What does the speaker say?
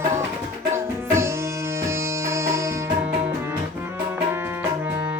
Khang si.